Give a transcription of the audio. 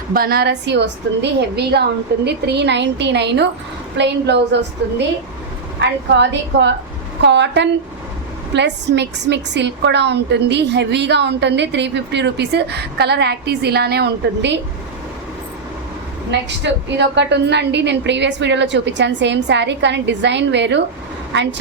బనారసి వస్తుంది, హెవీగా ఉంటుంది. 399, ప్లెయిన్ బ్లౌజ్ వస్తుంది. And khadi cotton plus mix silk కూడా ఉంటుంది, హెవీగా ఉంటుంది. 350 rupees. Colour యాక్టీస్ ఇలానే ఉంటుంది. నెక్స్ట్ ఇది ఒకటి ఉందండి, నేను ప్రీవియస్ వీడియోలో చూపించాను సేమ్ శారీ, కానీ డిజైన్ వేరు అండ్.